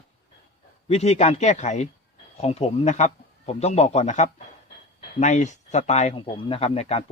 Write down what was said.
วิธีการแก้ไขของผมนะครับ ผมต้องบอกก่อนนะครับ ในสไตล์ของผมนะครับ ในการ